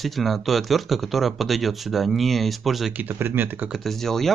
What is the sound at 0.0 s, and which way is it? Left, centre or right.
Speech, centre.